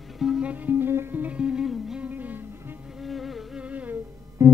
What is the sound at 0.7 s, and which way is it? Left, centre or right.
Music, right.